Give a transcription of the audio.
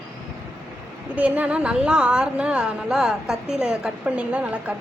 இது என்னென்னா நல்லா ஆறுனா நல்லா கத்தியில் கட் பண்ணிங்களா நல்லா கட்.